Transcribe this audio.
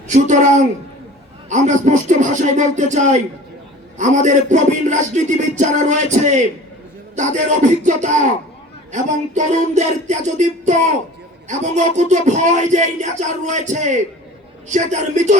সুতরাং আমরা স্পষ্ট ভাষায় বলতে চাই, আমাদের প্রবীণ রাজনীতিবিদ যারা রয়েছে তাদের অভিজ্ঞতা এবং তরুণদের তেজদীপ্ত এবং অকুত ভয় যে নেচার রয়েছে সেটার মিথ।